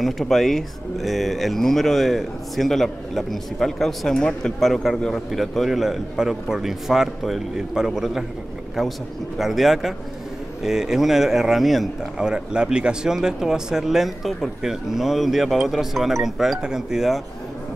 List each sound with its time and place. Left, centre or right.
0.0 s speech: centre
9.4 s speech: centre
12.2 s speech: centre